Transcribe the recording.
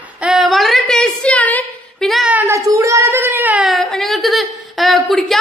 വളരെ ടേസ്റ്റിയാണ്. പിന്നെ എന്താ ചൂട് കാലത്ത് ഞങ്ങൾക്കിത് കുടിക്കാം.